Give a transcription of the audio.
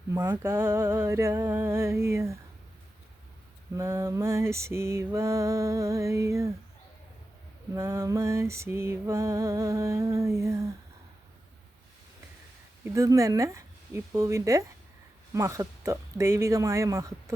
മകാരായ നമ ശിവായ നമ ശിവായ. ഇതും തന്നെ ഈ പൂവിന്റെ മഹത്വം, ദൈവികമായ മഹത്വം.